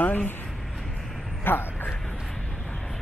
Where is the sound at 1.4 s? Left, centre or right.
Left.